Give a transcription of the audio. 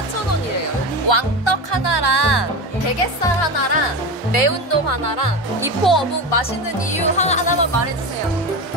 4,000원이래요. 왕떡 하나랑 대게살 하나랑 매운돔 하나랑 이포 어묵 맛있는 이유 하나만 말해주세요.